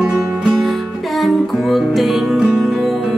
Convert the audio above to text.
Đan cuộc tình.